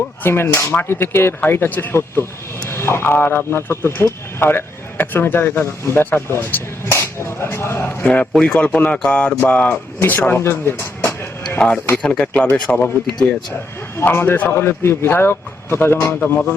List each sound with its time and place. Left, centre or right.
0.2 s a man's voice: left
8.0 s a man's voice: centre
11.6 s speech: centre
14.0 s a man's voice: left